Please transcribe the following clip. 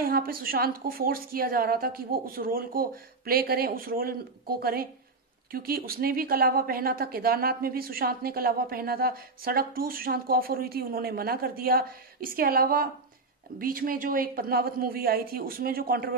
यहाँ पे सुशांत को फोर्स किया जा रहा था कि वो उस रोल को प्ले करें, उस रोल को करें, क्योंकि उसने भी कलावा पहना था। केदारनाथ में भी सुशांत ने कलावा पहना था। सड़क 2 सुशांत को ऑफर हुई थी, उन्होंने मना कर दिया। इसके अलावा बीच में जो एक पद्मावत मूवी आई थी उसमें जो कंट्रोवर्सी।